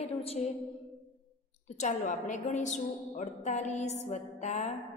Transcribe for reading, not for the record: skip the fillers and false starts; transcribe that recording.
છે. તો ચાલો આપણે ગણીશું. 48 વત્તા